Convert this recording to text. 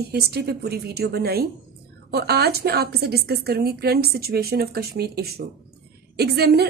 History पे पूरी video बनाई और आज मैं आपके साथ डिस्कस करूंगी current situation of Kashmir issue. Examiner।